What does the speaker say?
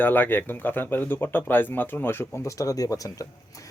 লাগে একদম কাতান পাড়ের দুপাট্টা, প্রাইস মাত্র 950 টাকা দিয়ে পাচ্ছেন এটা।